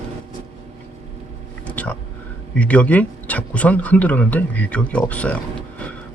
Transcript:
자, 유격이 잡고선 흔들었는데 유격이 없어요.